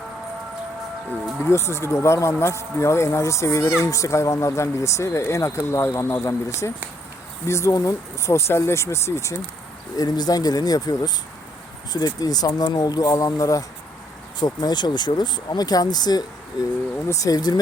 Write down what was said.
Biliyorsunuz ki Dobermanlar dünyada enerji seviyeleri en yüksek hayvanlardan birisi ve en akıllı hayvanlardan birisi. Biz de onun sosyalleşmesi için elimizden geleni yapıyoruz. Sürekli insanların olduğu alanlara sokmaya çalışıyoruz. Ama kendisi onu sevdirmek